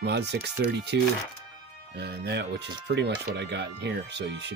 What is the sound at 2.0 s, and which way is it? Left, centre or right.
Speech, right.